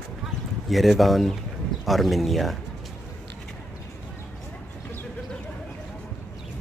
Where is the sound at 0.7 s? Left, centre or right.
Centre.